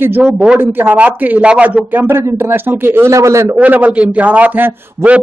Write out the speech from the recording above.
कि जो बोर्ड इम्तिहानात के अलावा जो कैम्ब्रिज इंटरनेशनल के A level and O level के इम्तिहानात हैं वो।